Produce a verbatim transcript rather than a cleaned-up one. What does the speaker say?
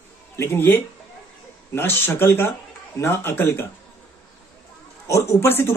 लेकिन ये ना शक्ल का ना अकल का, और ऊपर से।